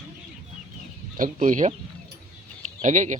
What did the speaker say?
ધગતું છે, ધગે કે?